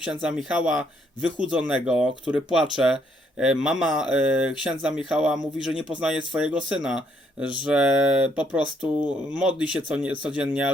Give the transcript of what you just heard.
Księdza Michała wychudzonego, który płacze. Mama księdza Michała mówi, że nie poznaje swojego syna, że po prostu modli się codziennie.